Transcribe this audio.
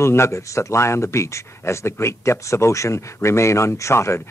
Nuggets that lie on the beach as the great depths of ocean remain uncharted.